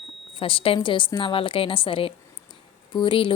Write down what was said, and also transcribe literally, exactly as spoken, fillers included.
First time చేస్తున్న వాళ్ళకైనా సరే పూరీలు.